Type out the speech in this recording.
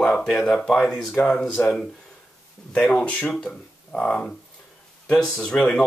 Out there that buy these guns and they don't shoot them. This is really no